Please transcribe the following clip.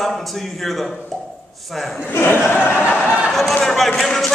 Until you hear the sound. Come on, everybody, give it a try.